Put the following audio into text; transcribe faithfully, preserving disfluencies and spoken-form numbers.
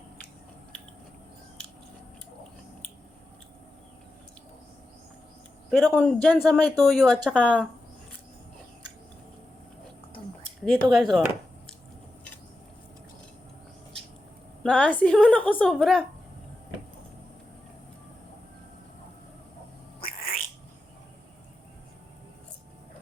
Pero kung dyan sa may tuyo at saka dito guys, oh. Naasiman ako sobra.